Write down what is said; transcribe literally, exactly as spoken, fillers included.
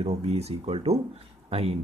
V is equal to I.